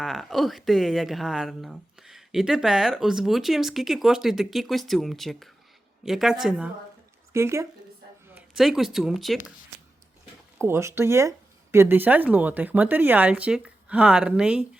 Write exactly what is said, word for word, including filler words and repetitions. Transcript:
Ух ти, як гарно! І тепер озвучуємо, скільки коштує такий костюмчик. Яка ціна? Скільки? Цей костюмчик коштує п'ятдесят злотих. Матеріальчик гарний.